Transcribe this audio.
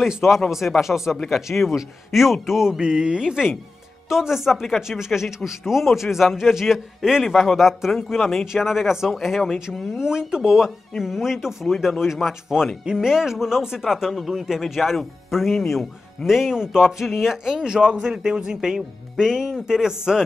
Play Store para você baixar os seus aplicativos, YouTube, enfim. Todos esses aplicativos que a gente costuma utilizar no dia a dia, ele vai rodar tranquilamente e a navegação é realmente muito boa e muito fluida no smartphone. E mesmo não se tratando do intermediário premium, nem um top de linha, em jogos ele tem um desempenho bem interessante.